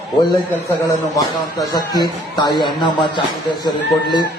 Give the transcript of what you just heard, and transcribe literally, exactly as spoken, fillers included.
ಒಳ್ಳೆ ಕೆಲಸಗಳನ್ನು ಮಾಡುವಂತ ಶಕ್ತಿ ತಾಯಿ ಅಣ್ಣಮ್ಮ ಚಾಮುಂಡೇಶ್ವರಿ ಕೊಡ್ಲಿ.